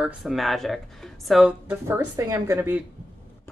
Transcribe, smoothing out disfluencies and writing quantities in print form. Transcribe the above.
Work some magic. So the first thing I'm going to be